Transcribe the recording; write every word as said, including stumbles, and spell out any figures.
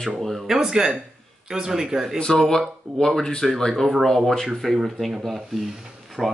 Oil. It was good. It was really good. It, So what what would you say, like overall, what's your favorite thing about the product?